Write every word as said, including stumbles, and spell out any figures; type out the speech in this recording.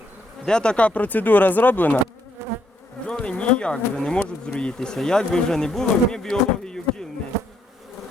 Де така процедура зроблена, бджоли ніяк вже не можуть зроїтися. Як би вже не було, ми біологію бджіл не.